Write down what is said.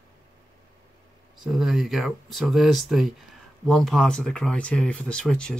So there you go. So there's the one part of the criteria for the switches.